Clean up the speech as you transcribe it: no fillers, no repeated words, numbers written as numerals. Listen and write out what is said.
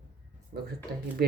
बघू शकता ही.